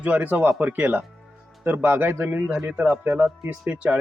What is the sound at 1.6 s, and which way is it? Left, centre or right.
Speech, right.